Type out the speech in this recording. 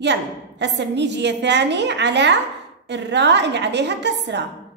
يلا هسه بنيجي يا ثاني على الراء اللي عليها كسرة.